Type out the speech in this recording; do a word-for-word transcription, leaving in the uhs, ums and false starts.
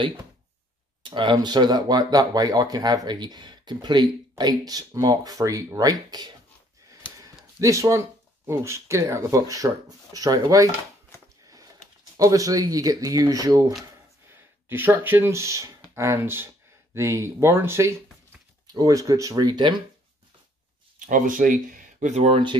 Um, so that way, that way I can have a complete eight Mark three rake. This one, we'll get it out of the box straight, straight away. Obviously, you get the usual instructions and the warranty. Always good to read them. Obviously, with the warranty,